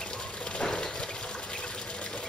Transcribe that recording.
(no speech)